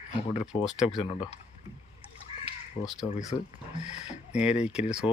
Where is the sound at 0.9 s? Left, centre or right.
Left.